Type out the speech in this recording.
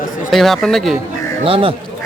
এই ভাই আপনার নাকি? না না।